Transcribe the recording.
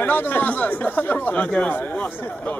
Not the He goes,